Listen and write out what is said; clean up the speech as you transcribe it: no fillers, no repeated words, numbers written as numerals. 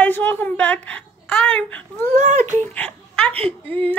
Guys, welcome back. I'm vlogging at